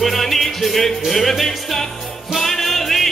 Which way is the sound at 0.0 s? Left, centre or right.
Centre.